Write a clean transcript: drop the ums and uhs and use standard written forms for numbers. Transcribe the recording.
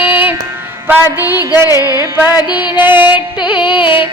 பதிகள் 18.